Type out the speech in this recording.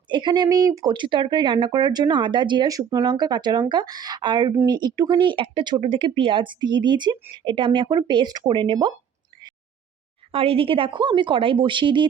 এখানে আমি কচুর তরকারি রান্না করার জন্য আদা, জিরা, শুকনো লঙ্কা, কাঁচা লঙ্কা আর একটুখানি একটা ছোটো দেখে পেঁয়াজ দিয়ে দিয়েছি। এটা আমি এখন পেস্ট করে নেব। আর এদিকে দেখো আমি কড়াই বসিয়ে দিয়েছি।